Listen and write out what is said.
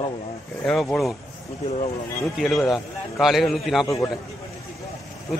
எவ்வளோ போடுவோம்? 170 போடலாமா? 170ஆ? காலையில் 140 போட்டேன்.